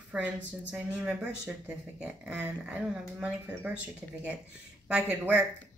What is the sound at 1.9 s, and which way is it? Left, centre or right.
Speech, centre.